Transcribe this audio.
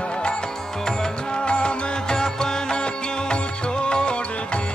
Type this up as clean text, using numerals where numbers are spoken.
तुम नाम जपन क्यों छोड़ दिया।